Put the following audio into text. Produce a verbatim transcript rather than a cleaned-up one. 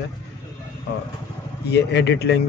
और ये edit language.